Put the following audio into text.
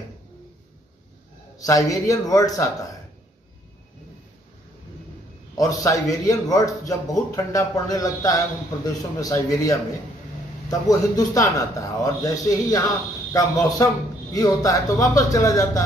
Siberian words आता है और साइबेरियन वर्ड्स जब बहुत ठंडा पड़ने लगता है उन प्रदेशों में, साइबेरिया में, तब वो हिंदुस्तान आता है और जैसे ही यहाँ का मौसम भी होता है तो वापस चला जाता है।